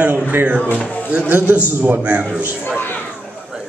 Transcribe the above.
I don't care, but This is what matters.